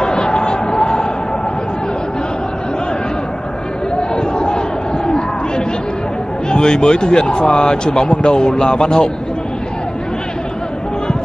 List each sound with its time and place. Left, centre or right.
0.0 s a sound: left
4.1 s crowd: left
6.5 s speech: left